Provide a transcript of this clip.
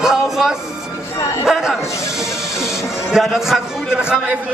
Hou vast. En uit. Ja, dat gaat goed en dan gaan we even.